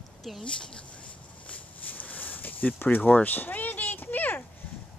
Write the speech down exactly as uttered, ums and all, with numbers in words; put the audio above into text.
Thank you. He's a pretty horse. Brandy, come here.